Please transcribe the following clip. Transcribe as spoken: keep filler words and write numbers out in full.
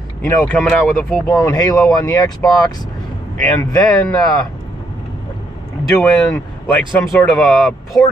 You know, coming out with a full-blown Halo on the Xbox, and then uh, doing like some sort of a port.